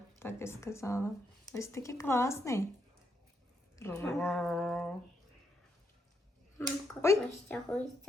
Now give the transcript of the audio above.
Так і сказала. Ось такий класний. Ой. Розтягується.